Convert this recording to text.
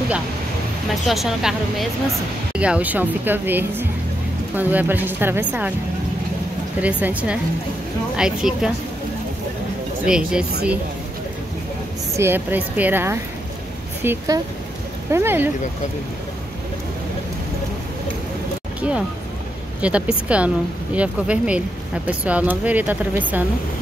Lugar. Mas tô achando caro mesmo assim. Legal, o chão fica verde quando é pra gente atravessar, olha. Interessante, né? Aí fica verde. Aí se é pra esperar, fica vermelho. Aqui, ó. Já tá piscando e já ficou vermelho. Aí o pessoal não deveria estar atravessando.